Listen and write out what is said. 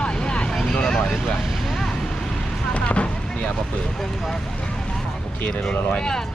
มีโลละ100เลยเพื่อน เนี่ยปลาเปิด โอเคเลยโลละ100นี่